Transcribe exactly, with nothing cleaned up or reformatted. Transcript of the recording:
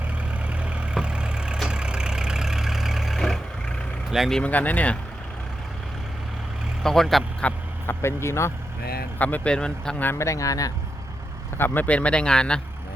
แรงดีเหมือนกันนะเนี่ย ต้องคนขับขับขับเป็นจริงเนาะ แม่น ขับไม่เป็นมันทำงานไม่ได้งานเนี่ย ถ้าขับไม่เป็นไม่ได้งานนะ